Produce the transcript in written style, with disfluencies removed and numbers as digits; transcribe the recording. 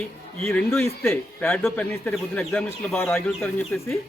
ఈ రెండు ఇస్తే, ప్యాడ్ పెన్ ఇస్తే రేపు పొద్దున్న ఎగ్జామినేషన్లో బాగా రాయగలుగుతారని చెప్పేసి.